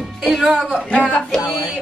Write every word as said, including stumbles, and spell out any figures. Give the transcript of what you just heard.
Y luego, ah, y